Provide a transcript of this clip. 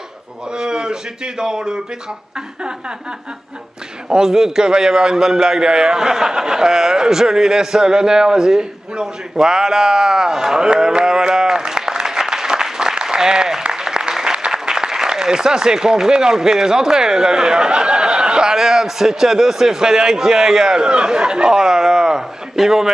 J'étais dans le pétrin. On se doute qu'il va y avoir une bonne blague derrière. Je lui laisse l'honneur, vas-y. Boulanger. Voilà. Ben voilà. Eh. Et ça, c'est compris dans le prix des entrées, les amis. Hein. Allez hop, c'est cadeau, c'est Frédéric qui régale. Oh là là. Ils vont mettre